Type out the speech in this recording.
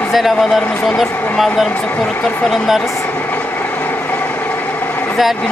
Güzel havalarımız olur. Bu mallarımızı kurutur, fırınlarız. Güzel gün.